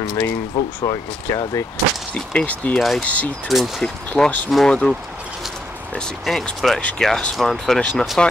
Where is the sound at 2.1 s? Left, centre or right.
Left.